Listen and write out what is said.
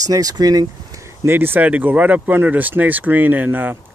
Snake screening, and they decided to go right up under the snake screen and